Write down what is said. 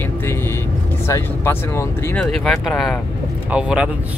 Que sai de passa em Londrina e vai pra Alvorada do